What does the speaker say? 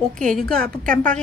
Okey juga Pekan Pari.